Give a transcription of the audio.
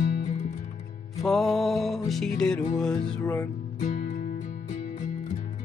For all she did was run.